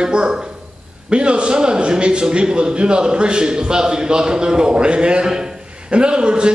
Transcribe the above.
Work. But you know, sometimes you meet some people that do not appreciate the fact that you knock on their door. Amen? In other words, they